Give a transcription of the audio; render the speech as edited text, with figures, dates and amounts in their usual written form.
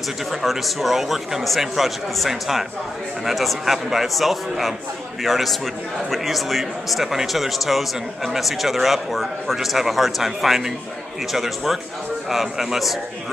Of different artists who are all working on the same project at the same time. And that doesn't happen by itself. The artists would easily step on each other's toes and mess each other up, or just have a hard time finding each other's work unless